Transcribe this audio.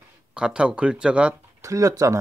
같하고 글자가 틀렸잖아요.